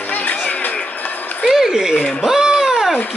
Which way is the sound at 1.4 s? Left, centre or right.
Centre.